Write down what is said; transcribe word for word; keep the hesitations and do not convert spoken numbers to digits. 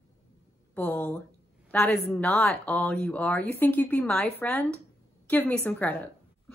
Bull. That is not all you are. You think you'd be my friend? Give me some credit.